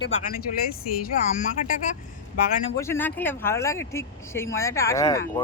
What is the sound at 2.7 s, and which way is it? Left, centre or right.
Speech, centre.